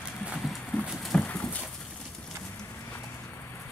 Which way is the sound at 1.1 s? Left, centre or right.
Centre.